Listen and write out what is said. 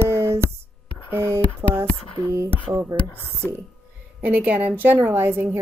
A plus B over C. And again, I'm generalizing here.